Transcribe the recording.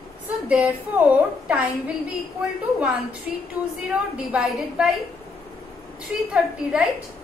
So therefore time will be equal to 1320 divided by 330, right?